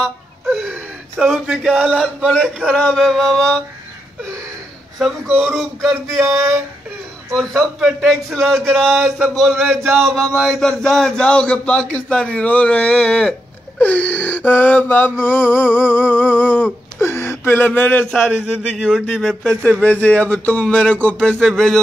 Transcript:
Saudi के हालात बड़े खराब है बाबा, सबको उरूब कर दिया है और सब पे टैक्स लग रहा है। सब बोल रहे हैं जाओ मामा इधर जाओ जाओ के पाकिस्तानी रो रहे हैं। मामू पहले मैंने सारी जिंदगी हुंडी में पैसे भेजे, अब तुम मेरे को पैसे भेजो।